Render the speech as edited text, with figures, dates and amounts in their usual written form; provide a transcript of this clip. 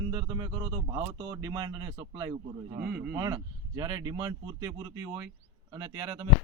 અંદર તમે કરો તો ભાવ તો ડિમાન્ડ અને સપ્લાય ઉપર હોય છે મિત્રો. પણ જ્યારે ડિમાન્ડ પૂરતે પૂરતી હોય અને ત્યારે તમે.